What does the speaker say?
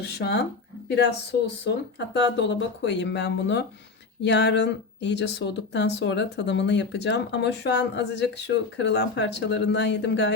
Şu an biraz soğusun. Hatta dolaba koyayım ben bunu. Yarın iyice soğuduktan sonra tadımını yapacağım. Ama şu an azıcık şu kırılan parçalarından yedim. Gayet.